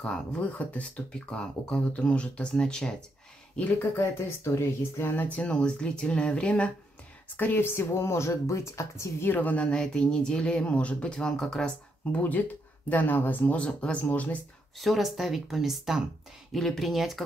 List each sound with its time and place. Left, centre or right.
0.0 s speech: centre
3.5 s speech: left
7.3 s speech: left; by 12.2 s centre
12.2 s speech: left
14.8 s speech: centre